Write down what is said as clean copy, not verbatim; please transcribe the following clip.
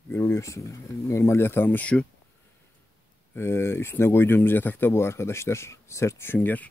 Görüyorsunuz. Normal yatağımız şu. Üstüne koyduğumuz yatak da bu arkadaşlar. Sert sünger.